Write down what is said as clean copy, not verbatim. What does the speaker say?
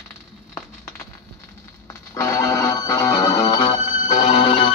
(no speech)